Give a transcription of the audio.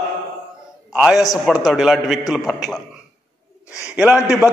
ఆయాసపడతాడు ఇలాంటి వ్యక్తుల పట్ల. ఇలాంటి.